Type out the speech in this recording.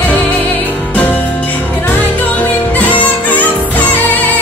Can I go in there and say?